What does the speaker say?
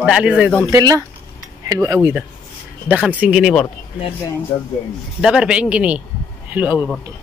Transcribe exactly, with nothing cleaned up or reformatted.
ده عليه زي دانتيلا، حلو قوي ده. ده خمسين جنيه برضو. ده أربعين. ده أربعين. ده ب أربعين جنيه، حلو قوي برضو.